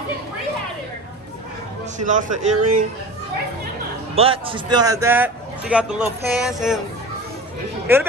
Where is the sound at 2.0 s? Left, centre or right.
Right.